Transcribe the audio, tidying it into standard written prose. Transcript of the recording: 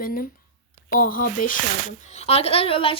Benim. Oha, 5 yazdım. Arkadaşlar, ben